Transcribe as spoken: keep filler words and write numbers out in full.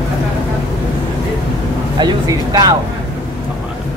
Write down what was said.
อายุ สี่สิบเก้า